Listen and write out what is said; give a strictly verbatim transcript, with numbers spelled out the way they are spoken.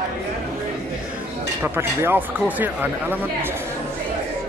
Preparation for the Alpha course here and Element.